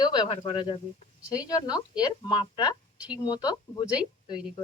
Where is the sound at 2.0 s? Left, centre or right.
Centre.